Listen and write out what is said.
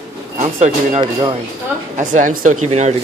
I'm still keeping Naruto going. Huh? I said I'm still keeping Naruto.